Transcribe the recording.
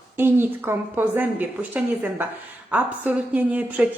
I nitką po zębie, po ścianie zęba. Absolutnie nie.